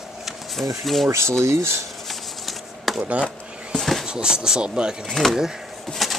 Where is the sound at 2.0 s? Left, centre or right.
Centre.